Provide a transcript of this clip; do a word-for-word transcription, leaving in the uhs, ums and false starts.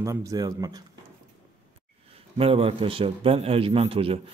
Bize yazmak. Merhaba arkadaşlar, ben Ercüment Hoca.